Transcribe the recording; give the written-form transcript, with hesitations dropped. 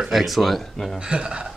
Excellent. Yeah.